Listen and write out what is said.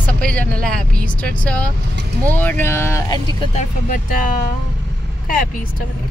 सबैजनालाई happy Easter छ म र आन्टीको तर्फबाट। Happy Easter.